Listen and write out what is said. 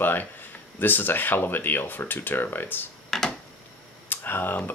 Buy. This is a hell of a deal for 2 terabytes. But